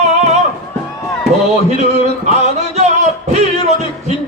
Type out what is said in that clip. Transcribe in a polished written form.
너희들은 아느냐? 피로 지킨.